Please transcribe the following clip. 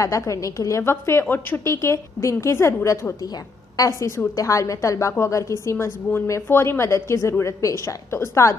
पैदा करने के लिए वक्फे और छुट्टी के दिन की ज़रूरत होती है। ऐसी सूरत हाल में तलबा को अगर किसी मजमून में फौरी मदद की ज़रूरत पेश आए तो उस्ताद।